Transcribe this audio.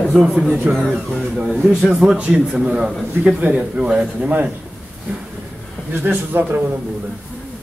Зовсім нічого не відповідає. Він ще з злочинцями разом. Тільки двері відкриває, розумієш? І жде, що завтра воно буде.